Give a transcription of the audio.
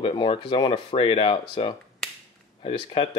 Bit more because I want to fray it out. So I just cut